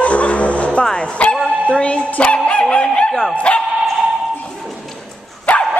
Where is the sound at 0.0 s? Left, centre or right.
Left.